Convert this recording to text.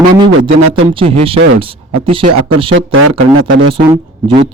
इमामी वैद्यनाथमचे हे शर्ट्स अतिशय आकर्षक तयार करण्यात आले असून.